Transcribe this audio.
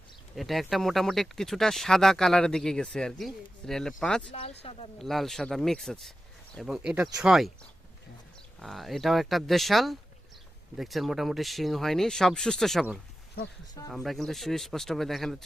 এটা একটা মোটামুটি কিছুটা সাদা কালারের দিকে গেছে আর কি। সিরিয়ালে 5, লাল সাদা মিক্স আছে। এবং এটা 6, এটাও একটা দেশাল, দেখছেন মোটামুটি শিং হয়নি, সব সুস্থ সবল। আমরা কিন্তু সুস্পষ্টভাবে দেখানোর।